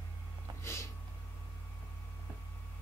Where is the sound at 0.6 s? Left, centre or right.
Left.